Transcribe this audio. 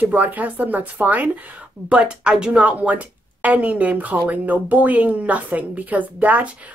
To broadcast them, that's fine, but I do not want any name calling, no bullying, nothing, because that